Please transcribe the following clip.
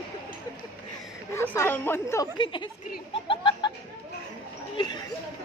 Ini salmon topping es krim.